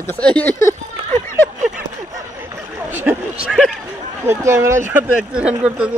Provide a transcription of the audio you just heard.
ক্যামেরার সাথে অ্যাক্সিডেন্ট করতেছে।